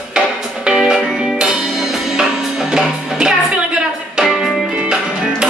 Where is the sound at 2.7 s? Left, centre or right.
Centre.